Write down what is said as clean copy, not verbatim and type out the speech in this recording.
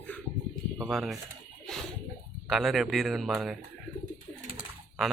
இப்போ பாருங்கள், கலர் எப்படி இருக்குன்னு பாருங்கள். ஆனால்.